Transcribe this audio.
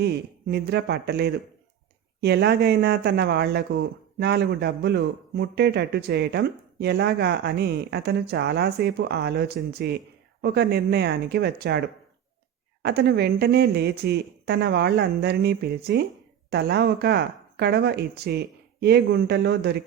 నిద్ర పట్టలేదు. ఎలాగైనా తన వాళ్లకు నాలుగు డబ్బులు ముట్టేటట్టు చేయటం ఎలాగా అని అతను చాలాసేపు ఆలోచించి ఒక నిర్ణయానికి వచ్చాడు. అతను వెంటనే లేచి తన వాళ్ళందరినీ పిలిచి తలా ఒక కడవ ఇచ్చి ఏ గుంటలో దొరికి.